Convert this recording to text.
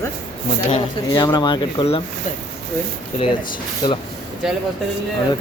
মধ্যে। হ্যাঁ, এই আমরা মার্কেট করলাম, চলে যাচ্ছি, চলো। আমাদের।